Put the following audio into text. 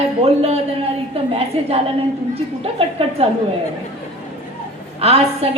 बोललं तर इथं मेसेज आला नाही, तुमची कुठं कटकट चालू आहे आज? सगळ्या.